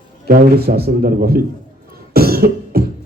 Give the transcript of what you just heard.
त्यावेळी शासन दरबारी.